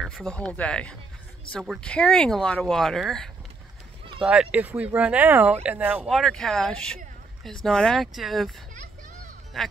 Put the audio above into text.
For the whole day. So we're carrying a lot of water, but if we run out and that water cache is not active, that